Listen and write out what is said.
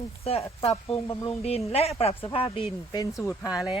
ปรับปรุงบำรุงดินและปรับสภาพดินเป็นสูตรผ่าแล้ง